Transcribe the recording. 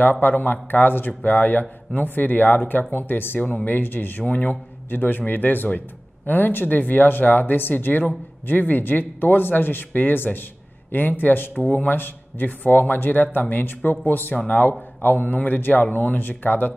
Para uma casa de praia num feriado que aconteceu no mês de junho de 2018. Antes de viajar, decidiram dividir todas as despesas entre as turmas de forma diretamente proporcional ao número de alunos de cada.